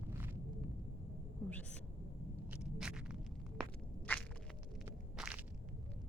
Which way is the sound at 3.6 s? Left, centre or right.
Centre.